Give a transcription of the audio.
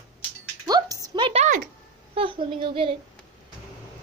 Whoops, my bag! Oh, let me go get it.